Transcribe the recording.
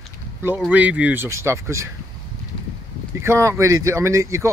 A lot of reviews of stuff, because you can't really do, I mean, you got